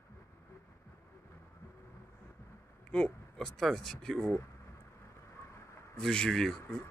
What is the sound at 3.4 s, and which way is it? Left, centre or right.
Speech, centre.